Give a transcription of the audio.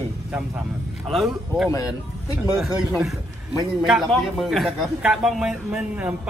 ចាំសាំឥឡូវ អូមែនតិចមើលឃើញក្នុងមិញឡាពីមើលទឹក កាបងមិន